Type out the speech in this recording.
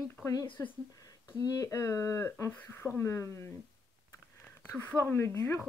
Prenez ceci qui est sous forme dure.